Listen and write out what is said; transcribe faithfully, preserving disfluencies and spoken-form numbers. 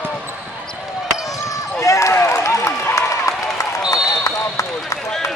Oh, you talking about we? No, our sophomores practice.